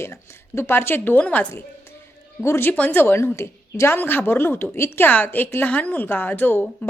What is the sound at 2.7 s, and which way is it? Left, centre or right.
A woman's voice, left.